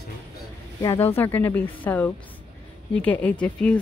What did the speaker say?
Yeah, those are going to be soaps. You get a diffuser.